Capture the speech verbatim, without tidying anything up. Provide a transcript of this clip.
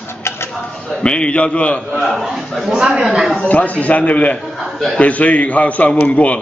美女叫做，他十三对不对？对，所以他算问过了。